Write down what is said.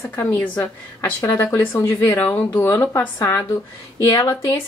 Essa camisa, acho que ela é da coleção de verão do ano passado, e ela tem esse